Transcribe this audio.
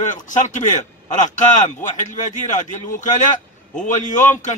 قصر كبير راه قام بواحد البادرة ديال الوكلاء. هو اليوم كان.